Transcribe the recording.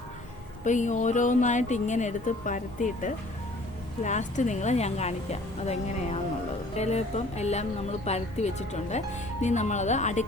അപ്പോൾ ഈ ഓരോന്നായിട്ട് ഇങ്ങനെ എടുത്ത് പരത്തിയിട്ട് ലാസ്റ്റ് നിങ്ങളെ ഞാൻ കാണിക്കാം അതെങ്ങനെയാണെന്നുള്ളത്. ഇലയപ്പം എല്ലാം നമ്മൾ പരത്തി വെച്ചിട്ടുണ്ട്. ഇനി നമ്മളത്.